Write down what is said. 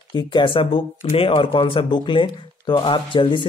कि कैसा बुक लें और कौन सा बुक लें। तो आप जल्दी से।